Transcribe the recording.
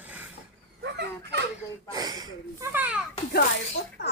হ্যাঁ, গায়ে।